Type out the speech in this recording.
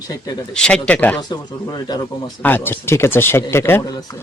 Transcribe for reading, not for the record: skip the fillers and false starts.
60 টাকা। 60 টাকা। ছোট আছে, ছোটগুলো এটা আরো কম আছে। আচ্ছা ঠিক আছে, 60 টাকা।